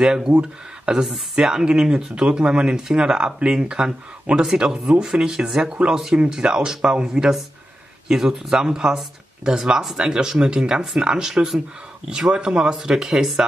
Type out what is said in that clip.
Sehr gut. Also es ist sehr angenehm hier zu drücken, weil man den Finger da ablegen kann. Und das sieht auch so, finde ich, sehr cool aus hier mit dieser Aussparung, wie das hier so zusammenpasst. Das war's jetzt eigentlich auch schon mit den ganzen Anschlüssen. Ich wollte noch mal was zu der Case sagen.